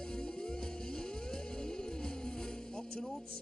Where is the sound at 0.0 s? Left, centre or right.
Centre.